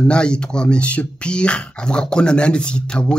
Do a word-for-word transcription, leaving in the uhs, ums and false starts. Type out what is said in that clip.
Yitwa Monsieur Pire, avuga ko Nana yanditse igitabo.